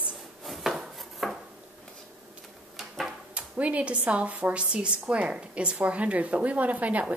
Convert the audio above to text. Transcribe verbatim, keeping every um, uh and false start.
We need to solve for c squared is four hundred, but we want to find out what